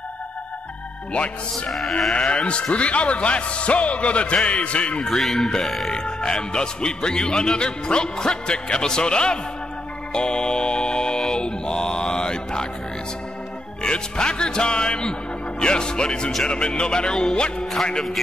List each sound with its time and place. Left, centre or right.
1.7 s speech: centre
2.1 s speech: left
5.0 s speech: centre
5.9 s speech: left
10.1 s mantra: left
13.8 s speech: left